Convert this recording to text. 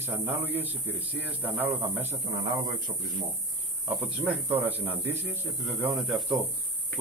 Ανάλογες υπηρεσίες, τα ανάλογα μέσα, τον ανάλογο εξοπλισμό. Από τις μέχρι τώρα συναντήσεις επιβεβαιώνεται αυτό.